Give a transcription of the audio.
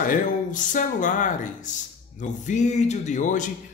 Celulares. No vídeo de hoje